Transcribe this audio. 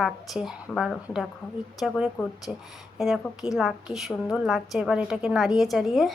ডাকছে, বারো দেখো ইচ্ছা করে করছে। এ দেখো কি সুন্দর লাগছে। এবার এটাকে নাড়িয়ে চাড়িয়ে।